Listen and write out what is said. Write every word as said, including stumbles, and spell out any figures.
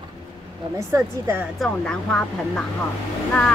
我们设计的这种兰花盆嘛，哈，那。